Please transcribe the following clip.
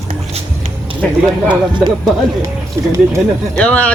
Hindi ka na walang dalang bali. Yung mga.